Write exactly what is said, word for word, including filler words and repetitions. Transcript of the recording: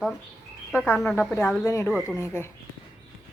അപ്പം ഇപ്പോൾ കറണ്ടുണ്ട്. അപ്പോൾ രാവിലെ തന്നെ ഇടുമോ തുണിയൊക്കെ.